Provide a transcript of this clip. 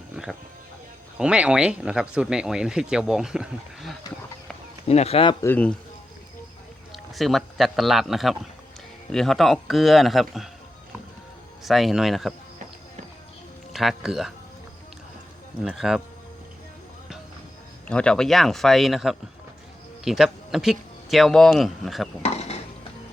นะครับ ของแม่อ๋อยนะครับ สูตรแม่อ๋อยนะเจียวบอง นี่นะครับ อึ่ง ซื้อมาจากตลาดนะครับ หรือเขาต้องเอาเกลือนะครับ ใส่ให้หน่อยนะครับ ทาเกลือ นะครับ เราจะเอาไปย่างไฟนะครับ กินกับน้ำพริกแจ่วบองนะครับผม